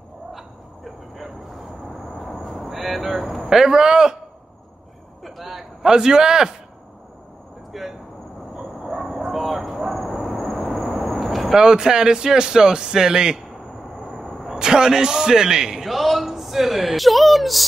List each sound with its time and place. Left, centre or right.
0.3 s a sound: centre
2.1 s vehicle: centre
3.4 s speech: centre
5.2 s a sound: centre
7.7 s vehicle: centre
9.2 s a sound: centre
11.1 s vehicle: centre
11.5 s speech: centre
14.0 s arrow: centre
14.5 s a man's voice: centre
15.8 s speech: centre